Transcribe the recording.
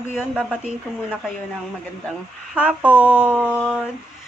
Yun, babatiin ko muna kayo ng magandang hapon.